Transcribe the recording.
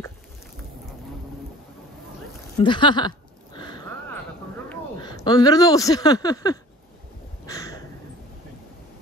Да. Он вернулся.